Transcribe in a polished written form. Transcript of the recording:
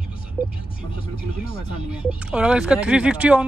मतलब बिल्कुल भी ना वैसा नहीं है, और अगर इसका 360 ऑन।